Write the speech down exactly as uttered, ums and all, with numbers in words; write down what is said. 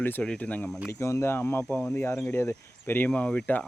சொல்லி சொல்லிட்டு இருந்தாங்க. மல்லிக்கும் வந்து அம்மா அப்பா வந்து யாரும் கிடையாது, பெரியம்மாவை விட்டால்.